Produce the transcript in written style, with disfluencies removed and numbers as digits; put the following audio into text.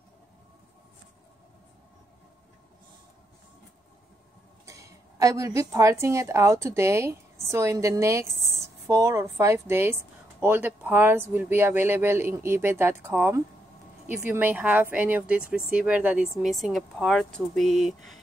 I will be parting it out today, so in the next 4 or 5 days all the parts will be available in ebay.com. If you may have any of this receiver that is missing a part to be